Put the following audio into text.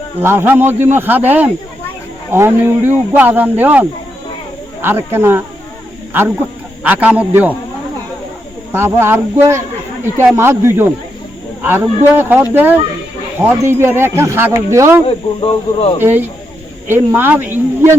লালশাহ মসজিদর খাদেম, অনে উডি উগ্গুয়া আজান দেয়ন, আর এক্কানা আর উগ্গুয়া আকামত দিয়ো। তারপর আর উগ্গুয়া, ইতা মাছ দুইজন। আর উগ্গুয়া হদ্দে ইবারে এক্কান হাগজ দিয়ো। এই মাছ ইয়ান